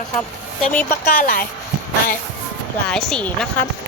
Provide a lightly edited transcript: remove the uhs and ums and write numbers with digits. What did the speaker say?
นะครับ จะมีปากกาหลายหลายหลายสีนะครับ